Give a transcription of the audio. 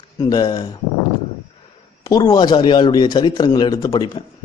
இந்த பூர்வாச்சாரியாளுடைய சரித்திரங்களை எடுத்து படிப்பேன்.